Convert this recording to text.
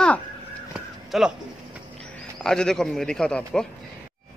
चलो आज देखो मैं दिखाता हूँ आपको।